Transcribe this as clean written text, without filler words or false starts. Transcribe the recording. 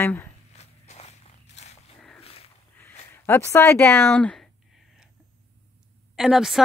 Upside down and upside.